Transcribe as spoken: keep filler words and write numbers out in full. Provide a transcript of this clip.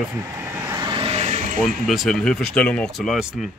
Und ein bisschen Hilfestellung auch zu leisten.